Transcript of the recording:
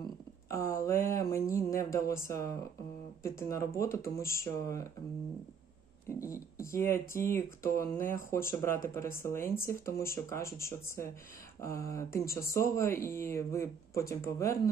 Але мені не вдалося піти на роботу, тому що є ті, хто не хоче брати переселенців, тому що кажуть, що це тимчасово і ви потім повернетеся.